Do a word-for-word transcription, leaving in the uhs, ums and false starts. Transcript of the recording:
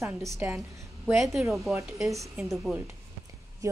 Understand where the robot is in the world.